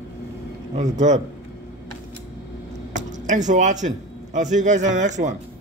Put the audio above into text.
That was good. Thanks for watching. I'll see you guys on the next one.